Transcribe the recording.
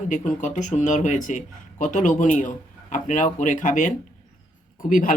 দেখুন কত সুন্দর হয়েছে, কত লোভনীয়। আপনারাও করে খাবেন, খুবই ভালো।